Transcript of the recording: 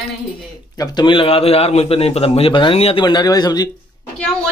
अब तुम ही लगा दो यार, मुझ पर नहीं पता, मुझे बनानी नहीं आती भंडारी वाली सब्जी। क्या?